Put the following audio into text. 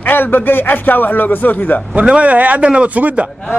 Ceel bagay cedkaa wax looga soo ridaa. Warnimada hay-adda nabad sugidda.